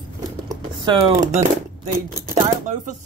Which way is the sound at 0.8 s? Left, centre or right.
Right.